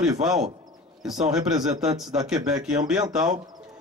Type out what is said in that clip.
Dorival, que são representantes da Quebec Ambiental.